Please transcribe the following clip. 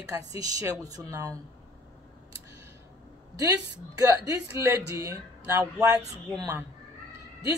Make I still share with una. This girl, this lady na white woman. This.